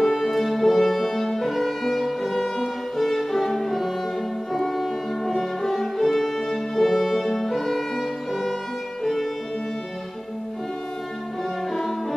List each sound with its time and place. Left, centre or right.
0.1 s music: centre
11.7 s music: centre